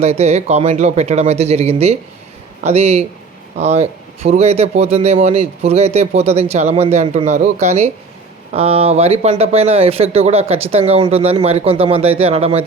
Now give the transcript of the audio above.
అయితే కామెంట్లో పెట్టడం అయితే జరిగింది. అది పురుగు అయితే పోతుందేమో అని, పురుగు అయితే పోతుందని చాలామంది అంటున్నారు. కానీ వరి పంట పైన ఎఫెక్ట్ కూడా ఖచ్చితంగా ఉంటుందని మరికొంతమంది అయితే అనడం అయితే.